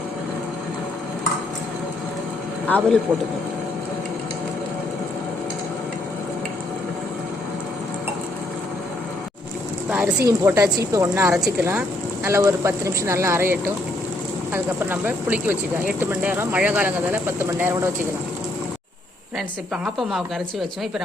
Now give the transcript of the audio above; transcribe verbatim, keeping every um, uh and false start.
அவல் போட்டுக்கலாம். இப்போ அரிசியும் போட்டாச்சு. இப்போ ஒன்றா அரைச்சிக்கலாம். நல்லா ஒரு பத்து நிமிஷம் நல்லா அரையட்டும். அதுக்கப்புறம் நம்ம புளிக்க வச்சுக்கலாம். எட்டு மணி நேரம், மழை காலங்கிறதால பத்து மணி நேரம் கூட வச்சுக்கலாம். ஃப்ரெண்ட்ஸ், இப்போ ஆப்ப மாவு கரைச்சி வச்சோம். இப்போ.